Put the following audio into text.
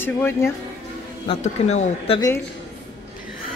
Сегодня natukene oota veel.